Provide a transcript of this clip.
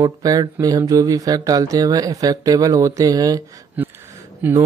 Notepad में हम जो भी इफेक्ट डालते हैं वह इफेक्टेबल होते हैं।